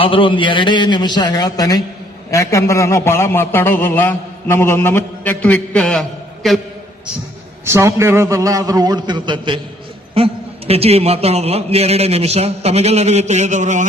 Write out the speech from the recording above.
ಆದ್ರೂ ಒಂದ್ 2 ನಿಮಿಷ ಹೇಳ್ತಾನೆ, ಯಾಕಂದ್ರೆ ನಾವು ಬಹಳ ಮಾತಾಡೋದಿಲ್ಲ. ನಮ್ದೊಂದು ನಮ್ಮ ಎಲೆಕ್ಟ್ರಿಕ್ ಸೌಂಡ್ ಇರೋದಲ್ಲ, ಆದ್ರೂ ಓಡ್ತಿರ್ತೈತಿ. ಹೆಚ್ಚಿಗೆ ಮಾತಾಡೋದಿಲ್ಲ, ಒಂದ್ 2 ನಿಮಿಷ. ತಮಗೆಲ್ಲರಿಗೂ ತಿಳಿದವರ.